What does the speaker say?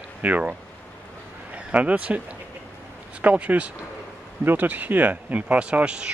Euro. And that's it. Sculpture is built it here in Passage